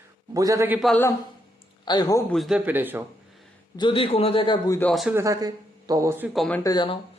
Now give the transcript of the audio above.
বোঝাতে কি পারলাম? I hope বুঝতে পেরেছ। যদি কোনো জায়গায় বুঝতে অসুবিধা থাকে তো অবশ্যই কমেন্টে জানাও।